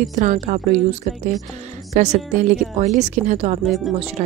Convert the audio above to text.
तरह का आप लोग यूज़ कर सकते हैं, लेकिन ऑयली स्किन है तो आपने मॉइस्चराइज़र।